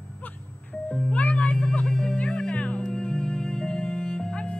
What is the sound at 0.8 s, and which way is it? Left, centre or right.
Music, centre.